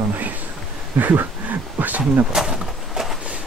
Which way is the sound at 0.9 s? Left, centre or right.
Right.